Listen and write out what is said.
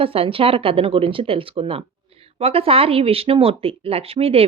సంచార కథను గురించి తెలుసుకుందాం. ఒకసారి విష్ణుమూర్తి లక్ష్మీదేవి.